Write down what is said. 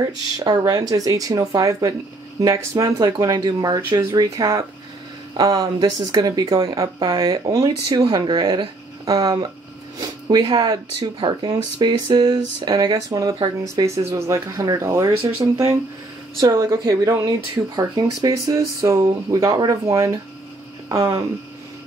Our rent is $1,805, but next month, like when I do March's recap, this is going to be going up by only 200. We had two parking spaces, and I guess one of the parking spaces was like $100 or something. So we're like, okay, we don't need two parking spaces, so we got rid of one.